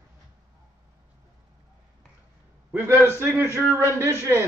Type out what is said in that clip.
We've got a signature rendition.